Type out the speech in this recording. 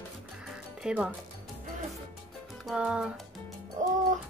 대박. 와.